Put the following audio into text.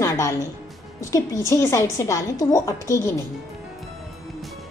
ना डालें, उसके पीछे की साइड से डालें तो वो अटकेगी नहीं।